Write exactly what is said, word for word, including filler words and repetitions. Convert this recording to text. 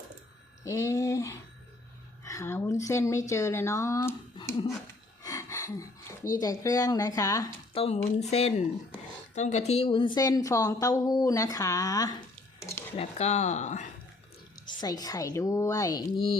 เอ๊ะ หาวุ้นเส้นไม่เจอเลยเนาะ มีแต่เครื่องนะคะ ต้มวุ้นเส้น ต้มกะทิวุ้นเส้นฟองเต้าหู้นะคะ แล้วก็ ใส่ไข่ด้วยนี่